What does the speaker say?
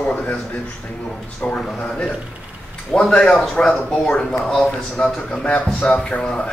That has an interesting little story behind it. One day I was rather bored in my office and I took a map of South Carolina.